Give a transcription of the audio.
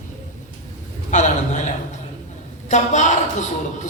അതാണ് നാലാമത്തെ. തബാറക് സൂറത്ത്.